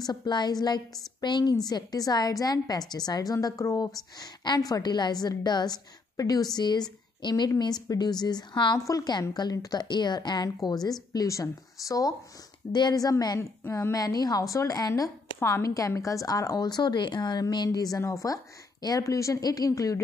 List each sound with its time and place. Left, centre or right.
0.0 s a woman's voice: left
8.7 s a woman's voice: left
12.7 s a woman's voice: left
13.4 s a woman's voice: left
13.9 s a woman's voice: left
15.3 s a woman's voice: left
17.6 s a woman's voice: left